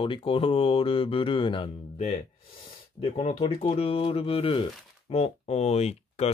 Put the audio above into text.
トリコロールブルーなんで、で、このトリコロールブルーも一箇